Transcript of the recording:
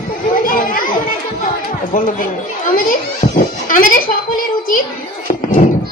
বলো বলো। আমাদের সকলের উচিত।